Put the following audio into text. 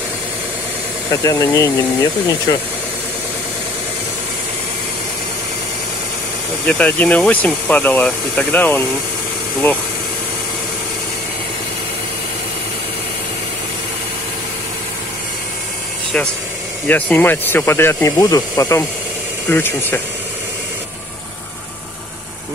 Хотя на ней нету ничего. Где-то 1,8 падало, и тогда он глох. Сейчас я снимать все подряд не буду, потом включимся.